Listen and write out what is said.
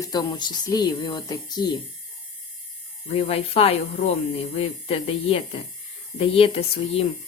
В тому числі, ви отакі. Ви Wi-Fi огромний, ви те даєте своїм.